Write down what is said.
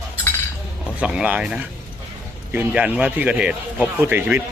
อ๋อสองรายนะ ยืนยันว่าที่เกิดเหตุพบผู้เสียชีวิต